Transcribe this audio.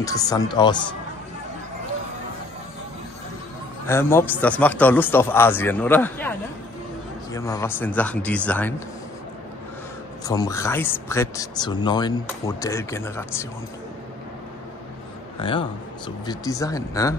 Interessant aus. Herr Mops, das macht doch Lust auf Asien, oder? Ja, ne? Hier mal was in Sachen Design. Vom Reißbrett zur neuen Modellgeneration. Naja, so wird Design, ne?